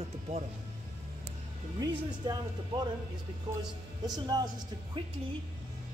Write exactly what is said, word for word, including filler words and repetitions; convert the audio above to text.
At the bottom. The reason it's down at the bottom is because this allows us to quickly